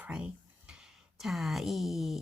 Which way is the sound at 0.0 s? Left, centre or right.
Centre.